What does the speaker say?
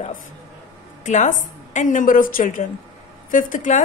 Class and number of children. Fifth class.